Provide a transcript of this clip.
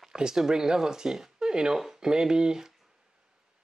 Is to bring novelty. You know, maybe.